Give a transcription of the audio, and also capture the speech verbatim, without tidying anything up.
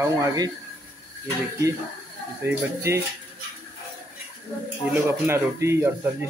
आगे ये देखिए, ये सभी बच्चे, ये लोग अपना रोटी और सब्जी।